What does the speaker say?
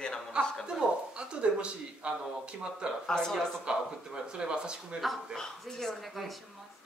なものしかない。でも後でもし決まったらフライヤーとか送ってもらえばそれは差し込めるので。ぜひお願いします。